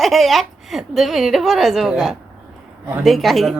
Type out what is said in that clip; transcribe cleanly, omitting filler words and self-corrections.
1-2 মিনিটে পরে হয়ে যাবো গা। দেখাই।